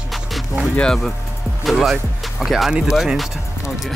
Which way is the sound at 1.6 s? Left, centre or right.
Centre.